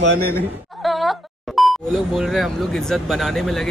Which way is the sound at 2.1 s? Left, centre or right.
Centre.